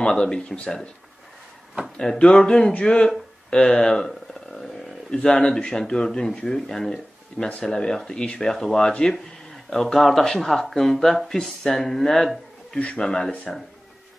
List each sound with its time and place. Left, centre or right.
0.0 s speech: centre
2.0 s speech: centre
3.9 s a sound: centre
5.1 s speech: centre
12.7 s speech: centre